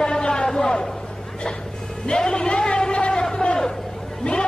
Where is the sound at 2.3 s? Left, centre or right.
Left.